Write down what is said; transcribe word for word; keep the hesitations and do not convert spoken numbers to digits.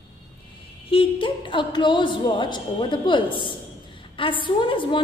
He kept a close watch over the bulls. As soon as one